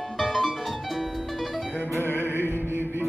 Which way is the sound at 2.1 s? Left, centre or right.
Right.